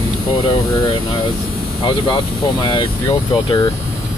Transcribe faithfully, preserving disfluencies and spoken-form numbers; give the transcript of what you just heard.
Pulled over and I was I was about to pull my fuel filter.